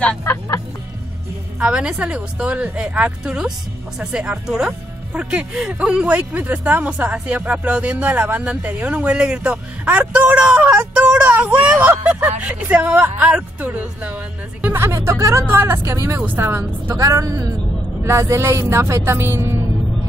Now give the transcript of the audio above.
A Vanessa le gustó el Arcturus, o sea, Arturo, porque un güey, mientras estábamos así aplaudiendo a la banda anterior, un güey le gritó: ¡Arturo! ¡Arturo! ¡A huevo! Y se llamaba Arcturus la banda. Así que me tocaron todas las que a mí me gustaban. Tocaron las de Ley Amphetamine.